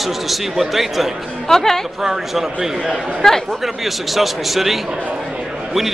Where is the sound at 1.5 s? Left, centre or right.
Centre.